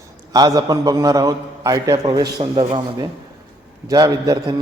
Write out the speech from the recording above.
आज आपण बघणार आहोत ITI प्रवेश संदर्भामध्ये ज्या विद्यार्थ्यांनी.